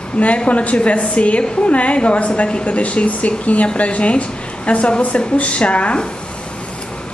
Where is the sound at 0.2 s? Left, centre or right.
Left.